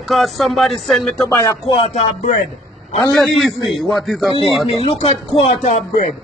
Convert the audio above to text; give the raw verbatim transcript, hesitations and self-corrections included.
Because somebody sent me to buy a quarter of bread. And let me see what is a quarter. Believe Me, look at quarter of bread.